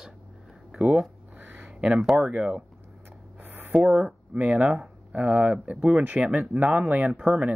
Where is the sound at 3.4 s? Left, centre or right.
Right.